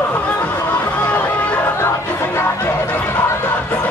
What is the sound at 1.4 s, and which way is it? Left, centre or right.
Chatter, left.